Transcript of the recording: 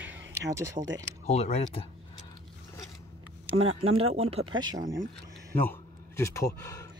I'll just hold it. Hold it right at the... I don't want to put pressure on him. No, just pull.